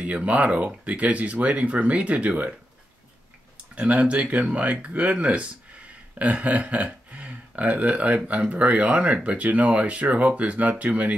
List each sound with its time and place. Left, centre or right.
0.0 s speech: right
3.5 s speech: right